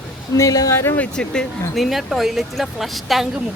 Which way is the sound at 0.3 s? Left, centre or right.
Left.